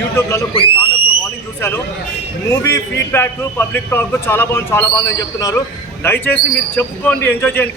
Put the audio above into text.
యూట్యూబ్లలో కొన్ని channels morning చూశాను. Movie feedback, public talk చాలా బాగుంది, చాలా బాగుంది అని చెప్తున్నారు. దయచేసి మీరు చెప్పుకోండి, ఎంజాయ్ చేయండి.